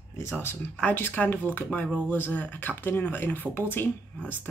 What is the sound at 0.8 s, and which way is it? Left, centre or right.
Speech, left.